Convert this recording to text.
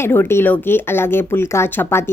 రోటీలోకి అలాగే పుల్కా, చపాతీ.